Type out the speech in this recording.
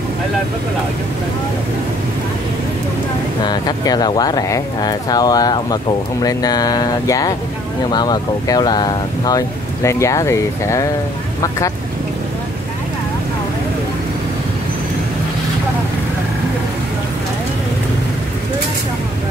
Khách kêu là quá rẻ, sao ông bà cụ không lên giá, nhưng mà ông bà cụ kêu là thôi lên giá thì sẽ mất khách.